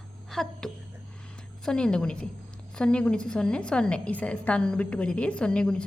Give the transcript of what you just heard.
10. ಸೊನ್ನೆಯಿಂದ ಗುಣಿಸಿ. 0 ಗುಣಿಸು 0 0. ಈ ಸ್ಥಾನವನ್ನು ಬಿಟ್ಟು ಬರೀರಿ. 0 ಗುಣಿಸು.